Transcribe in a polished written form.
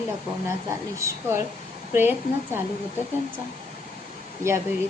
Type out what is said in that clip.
लपवण्याचा निष्फळ प्रयत्न चालू होता त्यांचा. यावेळी.